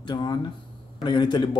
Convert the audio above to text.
Done. Now you need to tell the